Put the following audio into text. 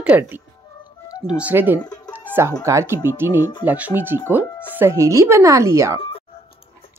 कर दी। दूसरे दिन साहूकार की बेटी ने लक्ष्मी जी को सहेली बना लिया।